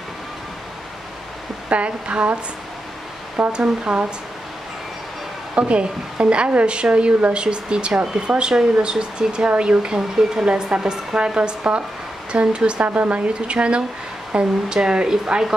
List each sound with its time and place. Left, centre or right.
1.7 s speech: right
3.5 s speech: right
5.5 s speech: right
12.8 s speech: right
13.3 s speech: right